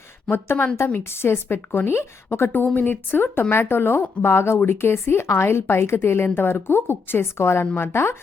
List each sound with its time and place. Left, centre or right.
0.3 s speech: left
2.7 s speech: left